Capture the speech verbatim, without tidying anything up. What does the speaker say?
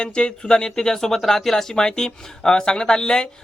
यांचे सुद्धा नेते त्यासोबत राहतील अशी माहिती अ, सांगण्यात आलेली आहे.